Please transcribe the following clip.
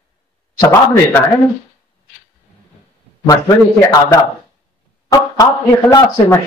सवाब लेना है ना। मशवरे के आदाब। अब आप इखलास से।